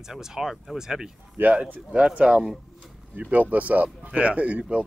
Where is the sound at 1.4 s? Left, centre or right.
Right.